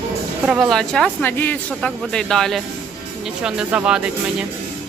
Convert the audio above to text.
Провела час, надіюсь, що так буде й далі. Нічого не завадить мені.